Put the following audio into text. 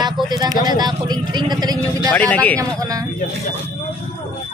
ᱫᱟᱜ ᱠᱚ ᱛᱮᱛᱟᱝ ᱠᱟᱛᱮ ᱫᱟᱜ ᱠᱚᱞᱤᱧ ᱠᱤᱨᱤᱧ ᱠᱟᱛᱮ ᱞᱤᱧ ᱧᱩ ᱠᱮᱫᱟ, ᱫᱟᱜ ᱵᱟᱝ ᱧᱟᱢᱚᱜ ᱠᱟᱱᱟ᱾